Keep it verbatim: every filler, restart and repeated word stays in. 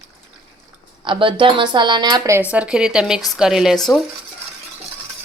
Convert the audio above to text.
આ બધા મસાલાને આપણે સરખી રીતે મિક્સ કરી લેશું.